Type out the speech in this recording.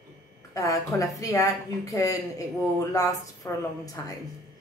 cola fria, it will last for a long time.